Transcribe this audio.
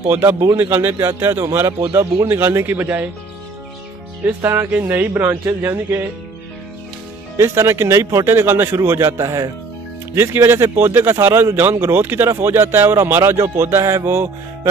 पौधा बूर निकालने पे आता है तो हमारा पौधा बूर निकालने की बजाय इस तरह की नई ब्रांचेस यानी कि इस तरह की नई फोटे निकालना शुरू हो जाता है, जिसकी वजह से पौधे का सारा रुझान ग्रोथ की तरफ हो जाता है और हमारा जो पौधा है वो।